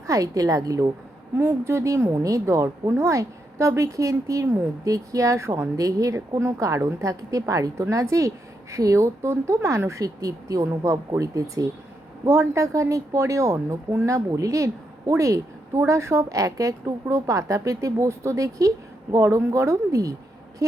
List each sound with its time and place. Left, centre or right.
0.1 s a woman's voice: right
1.4 s a woman's voice: right